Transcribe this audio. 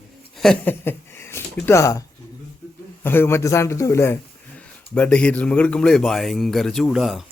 കിട്ടാ മറ്റേ സാധനം ഇട്ടാവൂലേ? ബെഡ് ഹീറ്റർ കിടക്കുമ്പോഴേ ഭയങ്കര ചൂടാ.